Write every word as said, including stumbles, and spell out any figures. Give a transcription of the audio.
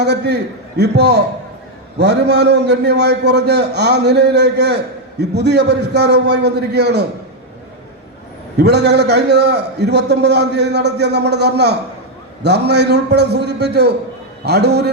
അകറ്റി ഇപ്പോ വരുമാനവും ഗണ്യമായി കുറഞ്ഞ് ആ നിലയിലേക്ക് ഈ പുതിയ പരിഷ്കാരവുമായി വന്നിരിക്കുകയാണ്. ഇവിടെ ഞങ്ങൾ കഴിഞ്ഞ ഇരുപത്തൊമ്പതാം തീയതി നടത്തിയ നമ്മുടെ ധർണ ധർണയിൽ ഉൾപ്പെടെ സൂചിപ്പിച്ചു, അടൂരിൽ.